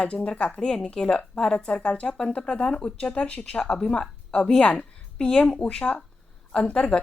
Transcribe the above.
राजेंद्र काकडे यांनी केलं. भारत सरकारच्या पंतप्रधान उच्चतर शिक्षा अभियान PM Usha अंतर्गत.